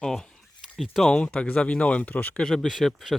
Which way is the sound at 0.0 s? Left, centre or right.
Centre.